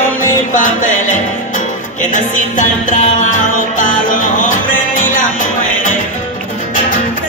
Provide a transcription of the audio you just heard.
Mis papeles, que no exista el trabajo para los hombres ni las mujeres.